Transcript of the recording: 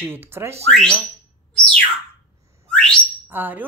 Красиво. А.